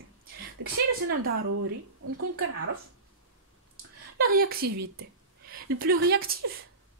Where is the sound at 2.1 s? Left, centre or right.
Right.